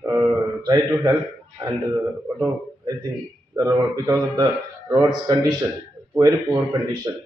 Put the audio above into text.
Try to help and I think the road, because of the roads condition, very poor condition.